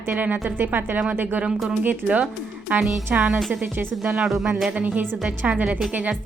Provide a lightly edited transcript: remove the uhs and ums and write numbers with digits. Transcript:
पातेलं ना, तर ते पातेल्यामध्ये गरम करून घेतलं आणि छान असे त्याचेसुद्धा लाडू बांधले आहेत आणि हे सुद्धा छान झाले. हे काही जास्त.